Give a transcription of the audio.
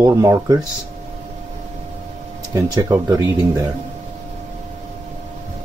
Four markers. You can check out the reading there.